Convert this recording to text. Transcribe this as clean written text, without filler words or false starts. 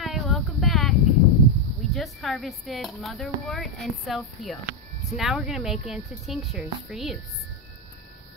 Hi, welcome back. We just harvested motherwort and selfheal. So now we're going to make it into tinctures for use.